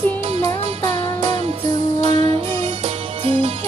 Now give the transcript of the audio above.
ที่น้ำตาเริ่มจะไหล ที่